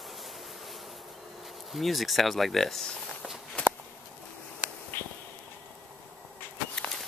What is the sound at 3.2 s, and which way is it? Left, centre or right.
Walk, centre.